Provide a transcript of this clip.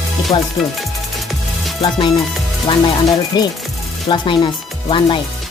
Equals to plus minus 1 by under root 3 plus minus 1 by।